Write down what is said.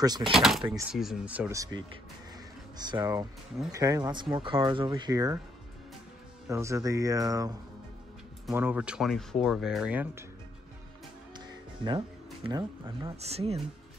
Christmas shopping season, so to speak. So, okay, lots more cars over here. Those are the 1/24 variant. No, I'm not seeing.